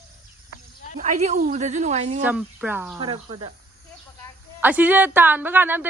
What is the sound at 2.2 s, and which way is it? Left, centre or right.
A woman's voice, centre.